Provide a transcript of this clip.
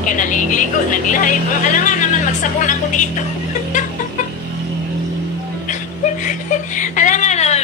Ka naligo, nag-live. Alangan naman, magsabon ako dito. Alangan naman.